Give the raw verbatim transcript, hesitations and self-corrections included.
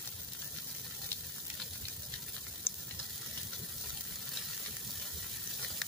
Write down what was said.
(no speech)